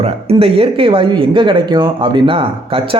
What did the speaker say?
இந்த இயற்கை வாயு எங்கே கிடைக்கும் அப்படின்னா கச்சா